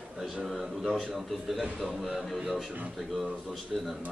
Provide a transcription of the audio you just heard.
Także udało się nam to z Delectą, nie udało się nam tego z Olsztynem. No.